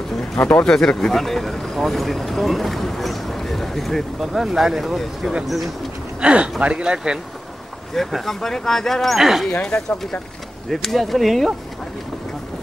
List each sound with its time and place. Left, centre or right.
0.7 s speech: centre
6.2 s speech: right
7.9 s speech: centre
9.2 s speech: centre
9.5 s speech: left
10.7 s speech: centre